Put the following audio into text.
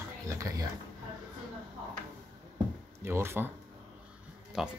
ذكاء يعني. دي غرفة طبعا.